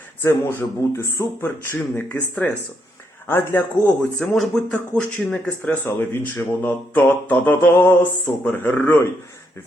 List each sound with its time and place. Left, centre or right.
0.3 s speech: left
1.7 s speech: left
3.2 s speech: left
3.8 s speech: centre
5.8 s speech: left